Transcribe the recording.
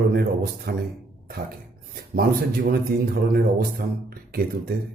ধরনের অবস্থানে থাকে। মানুষের জীবনে তিন ধরনের অবস্থান কেতুতে।